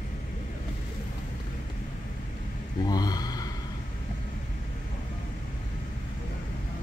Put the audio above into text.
와.